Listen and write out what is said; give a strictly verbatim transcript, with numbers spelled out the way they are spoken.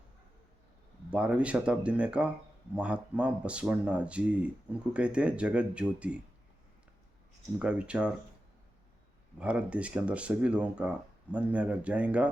बारहवीं शताब्दी में का महात्मा बसवन्ना जी, उनको कहते हैं जगत ज्योति। उनका विचार भारत देश के अंदर सभी लोगों का मन में अगर जाएगा।